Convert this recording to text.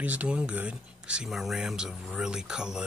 He's doing good. You see my rams are really colored.